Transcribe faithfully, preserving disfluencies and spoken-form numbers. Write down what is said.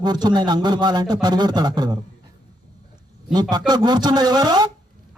కూర్చున్న ఆయన అంగుళిమాల అంటే పరిగెడతాడు అక్కడి వరకు. నీ పక్క కూర్చున్నది ఎవరు?